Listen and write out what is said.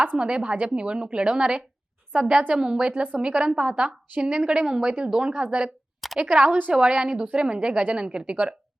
मध्ये भाजप निवडणूक लढवणार आहे. सध्याच्या मुंबईतलं समीकरण पाहता शिंदेकडे मुंबईतील दोन खासदार आहेत, एक राहुल शेवाळे आणि दुसरे म्हणजे गजानन कीर्तीकर.